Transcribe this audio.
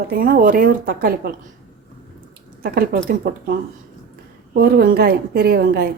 பார்த்திங்கன்னா ஒரே ஒரு தக்காளி பழம், தக்காளி பழத்தையும் போட்டுக்கலாம். ஒரு வெங்காயம், பெரிய வெங்காயம்.